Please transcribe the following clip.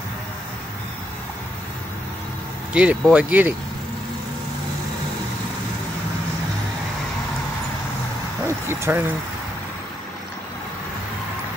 Get it, boy, get it. I keep turning.